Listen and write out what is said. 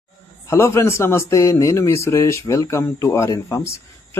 Hello friends, నమస్తే. నేను మీ Suresh. Welcome to RN farms.